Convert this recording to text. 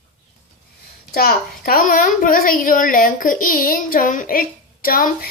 자, 다음은 불가사의 기존 랭크 2인 점 1.